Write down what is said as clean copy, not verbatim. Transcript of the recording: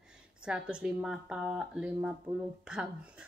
150 pound.